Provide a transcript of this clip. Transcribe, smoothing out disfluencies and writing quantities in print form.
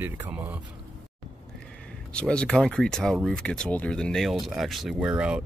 To come off. So as a concrete tile roof gets older, the nails actually wear out.